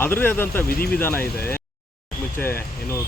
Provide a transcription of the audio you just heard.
ಅದರದೇ ಆದಂಥ ವಿಧಿವಿಧಾನ ಇದೆ. ಮುಂಚೆ ಏನು.